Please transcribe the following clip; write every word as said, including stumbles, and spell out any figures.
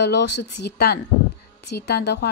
Telur 是鸡蛋，鸡蛋的话。